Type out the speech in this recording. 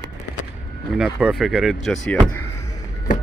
We're not perfect at it just yet.